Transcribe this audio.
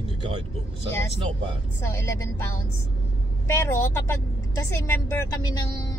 A guidebook, so that's not bad. So, £11. Pero kapag, kasi member kami ng